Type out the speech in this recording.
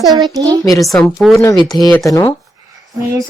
మీరు సంపూర్ణ విధేయతను మీరు.